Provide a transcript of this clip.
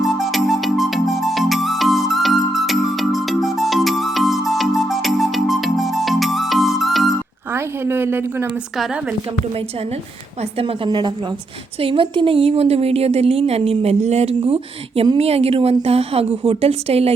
Hi, hello, ಎಲ್ಲರಿಗೂ ನಮಸ್ಕಾರ. Welcome to my channel Vasthamma Kannada vlogs. So ಇವತ್ತಿನ ಈ ಒಂದು ವಿಡಿಯೋದಲ್ಲಿ ನಾನು ನಿಮ್ಮೆಲ್ಲರಿಗೂ ಯಮ್ಮಿಯಾಗಿರುವಂತಹ ಹಾಗೂ ಹೋಟೆಲ್ ಸ್ಟೈಲ್.